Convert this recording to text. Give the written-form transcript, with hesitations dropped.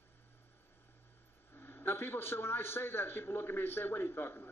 Now people say, when I say that, people look at me and say, what are you talking about?